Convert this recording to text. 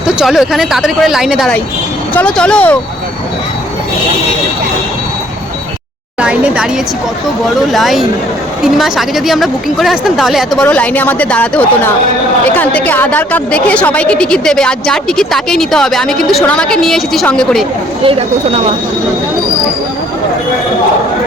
তো চলো এখানে তাড়াতাড়ি করে লাইনে দাঁড়াই। চলো চলো, লাইনে দাঁড়িয়েছি, কত বড় লাইন। 3 মাস আগে যদি আমরা বুকিং করে আসতাম তাহলে এত বড় লাইনে আমাদের দাঁড়াতে হতো না। এখান থেকে আধার কার্ড দেখে সবাইকে টিকিট দেবে, আর যার টিকিট তাকেই নিতে হবে। আমি কিন্তু সোনামাকে নিয়ে এসেছি সঙ্গে করে। এই দেখো সোনামা।